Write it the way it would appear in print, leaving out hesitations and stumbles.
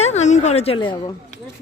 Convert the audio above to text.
আমি পরে চলে যাবো।